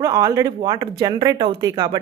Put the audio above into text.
Already water generate అవుతాయి కాబట్టి.